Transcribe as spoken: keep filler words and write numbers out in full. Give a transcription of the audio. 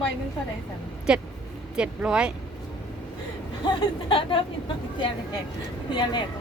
ร้อยหนึงเท่าใดสั่น เจ็ดเจ็ดร้อย ถ้าพี่น้องเสียแหลกเสียแหลก.